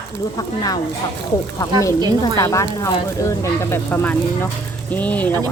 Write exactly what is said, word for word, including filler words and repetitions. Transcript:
หรือผักเน่าผักขบผักเหม็นภาษาบ้านเราเอิ้นกันก็แบบประมาณนี้เนาะนี่เราก็